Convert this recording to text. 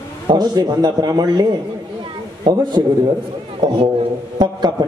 अवश्य भन्दा ब्राह्मणले। अवश्य गुरुवर। ओहो, पक्का पनि।